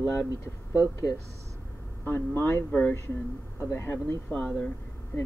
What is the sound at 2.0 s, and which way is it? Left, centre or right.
Speech, left.